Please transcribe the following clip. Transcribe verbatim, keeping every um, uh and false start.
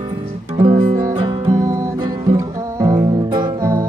Nasaan man ito ang pangarap.